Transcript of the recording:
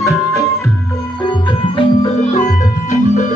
(no speech)